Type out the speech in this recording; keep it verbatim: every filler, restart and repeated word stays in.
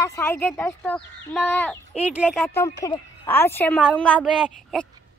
Size है दोस्तों, मैं ईंट लेकर आता हूँ, फिर आपसे मारूंगा। ये।